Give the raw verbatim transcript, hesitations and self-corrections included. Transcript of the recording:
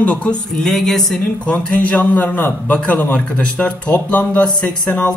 dokuz L G S'nin kontenjanlarına bakalım arkadaşlar. Toplamda seksen altı.